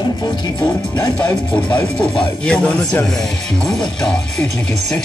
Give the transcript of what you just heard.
7434954545. ये दोनों चल रहे हैं। ગુણવત્તા એટલે કે.